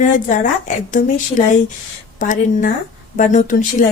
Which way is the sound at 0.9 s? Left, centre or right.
Left.